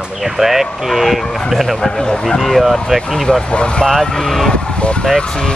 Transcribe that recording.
Namanya trekking, ada namanya Mobidion. Trekking juga harus bangun pagi, proteksi.